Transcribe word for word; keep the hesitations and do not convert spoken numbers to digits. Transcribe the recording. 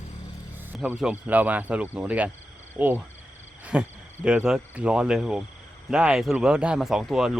ท่านผู้ชมเรามาสรุปหนูด้วยกัน โอ้ เดินซะร้อนเลยครับผม ได้สรุปแล้วได้มาสองตัว.